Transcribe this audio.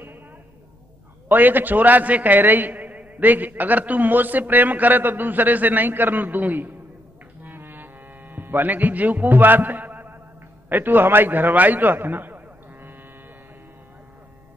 और एक छोरा से कह रही, देख अगर तू मुझसे प्रेम करे तो दूसरे से नहीं करने दूंगी। बाने कही, जीव को बात है, अरे तू हमारी घरवाई तो है ना।